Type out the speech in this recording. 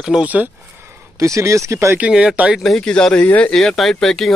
लखनऊ से, तो इसीलिए इसकी packing air tight नहीं की जा रही है। Air tight packing.